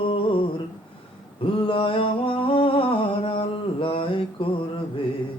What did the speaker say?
লয় আমার আল্লাহ করবে।